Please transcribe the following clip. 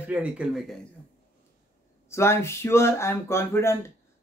Free radical mechanism. So I am sure, I am confident.